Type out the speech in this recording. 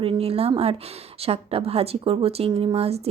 নিলাম। আর শাকটা ভাজি করব চিংড়ি মাছ দিয়ে।